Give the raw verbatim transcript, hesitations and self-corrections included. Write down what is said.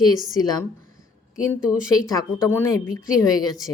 এসেছিলাম, কিন্তু সেই ঠাকুরটা মনে হয় বিক্রি হয়ে গেছে।